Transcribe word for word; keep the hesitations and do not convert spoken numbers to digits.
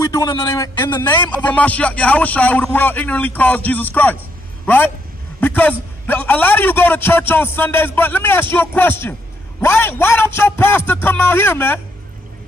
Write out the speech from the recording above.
We doing in the name, in the name of Hamashiach Yahushua, who the world ignorantly calls Jesus Christ, right? Because a lot of you go to church on Sundays, but let me ask you a question. Why, why don't your pastor come out here, man?